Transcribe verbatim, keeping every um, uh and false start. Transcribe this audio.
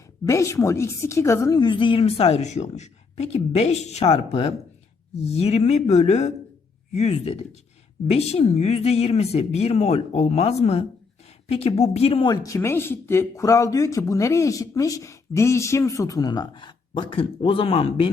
beş mol X iki gazının yüzde yirmisi ayrışıyormuş. Peki beş çarpı yirmi bölü yüz dedik. beşin yüzde yirmisi bir mol olmaz mı? Peki bu bir mol kime eşitti? Kural diyor ki bu nereye eşitmiş? Değişim sütununa. Bakın o zaman benim